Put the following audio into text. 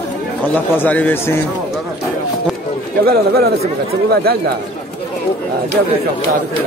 Allah bazarı versin. Ya ver ona, ver ona çubuğa. Çubuğu ver də. Hə, gəl bu uşaq.